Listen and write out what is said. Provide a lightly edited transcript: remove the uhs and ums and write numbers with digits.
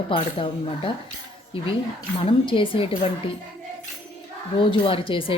పాడుతాం అన్నమాట. ఇవి మనం చేసేటువంటి రోజువారి చేసే.